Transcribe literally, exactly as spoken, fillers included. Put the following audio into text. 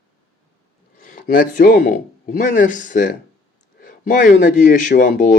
На цьому в мене все. Маю надію, що вам було.